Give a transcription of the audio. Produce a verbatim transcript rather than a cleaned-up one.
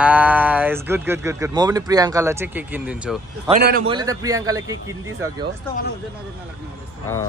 Good good good good. म पनि प्रियङ्कालाई चाहिँ के किनिदिन्छु। होइन होइन, मैले त प्रियङ्कालाई के किनिदिइसक्यो।